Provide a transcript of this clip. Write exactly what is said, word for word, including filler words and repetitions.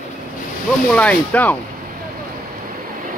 Vamos lá então.